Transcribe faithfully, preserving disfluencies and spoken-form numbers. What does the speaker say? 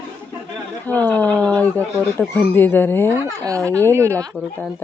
ಈಗ ಕೋರುಟಕ್ಕೆ ಬಂದಿದ್ದಾರೆ. ಏನಿಲ್ಲ ಕೋರುಟ ಅಂತ.